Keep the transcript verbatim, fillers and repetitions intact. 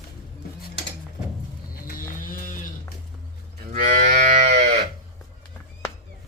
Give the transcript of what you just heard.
(no speech)